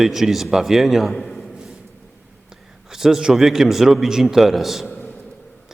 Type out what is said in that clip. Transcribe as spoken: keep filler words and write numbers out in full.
Czyli zbawienia. Chce z człowiekiem zrobić interes.